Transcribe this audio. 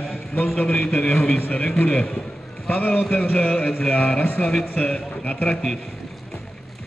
Moc dobrý ten jeho výsledek bude. Pavel Otevřel, NZA Raslavice na trati.